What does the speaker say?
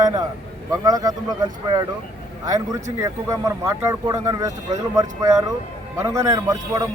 ఆయన బంగాళాఖాతంలో కలిసిపోయాడు. ఆయన గురించి ఇంకా ఎక్కువగా మనం మాట్లాడుకోవడం కానీ వేస్ట్, ప్రజలు మర్చిపోయారు. మనం కానీ ఆయన మర్చిపోవడం.